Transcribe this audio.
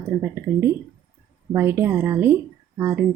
మాత్రం పెట్టకండి, బయటే ఆరాలి. ఆరిన.